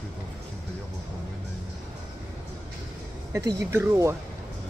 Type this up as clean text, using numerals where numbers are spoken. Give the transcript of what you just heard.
Каким-то яблоком война и мир. Это ядро.